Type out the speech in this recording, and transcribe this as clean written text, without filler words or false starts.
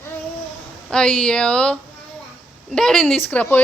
అయ్యో, డాడీని తీసుకురా పోయి.